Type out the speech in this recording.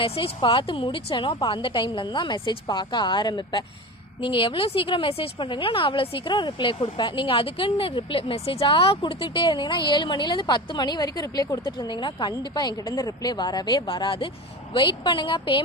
Message பார்த்து முடிச்சேனோ அப்போ அந்த டைம்லேருந்து தான் மெசேஜ் பார்க்க ஆரம்பிப்பேன். நீங்கள் எவ்வளோ சீக்கிரம் மெசேஜ் பண்ணுறீங்களோ நான் அவ்வளோ சீக்கிரம் ரிப்ளை கொடுப்பேன். நீங்கள் அதுக்குன்னு ரிப்ளை மெசேஜாக கொடுத்துட்டே இருந்தீங்கன்னா, 7 மணிலேருந்து 10 மணி வரைக்கும் ரிப்ளை கொடுத்துட்டு இருந்தீங்கன்னா கண்டிப்பாக என்கிட்டேருந்து ரிப்ளை வரவே வராது. வெயிட் பண்ணுங்கள்.